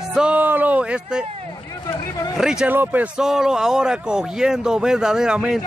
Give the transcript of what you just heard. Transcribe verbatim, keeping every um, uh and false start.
Solo este Richard López solo ahora cogiendo verdaderamente.